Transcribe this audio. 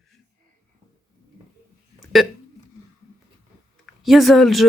Я за.